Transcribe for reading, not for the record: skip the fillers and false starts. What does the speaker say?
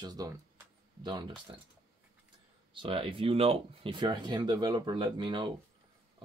Just don't understand. So yeah, if you know, if you're a game developer, let me know.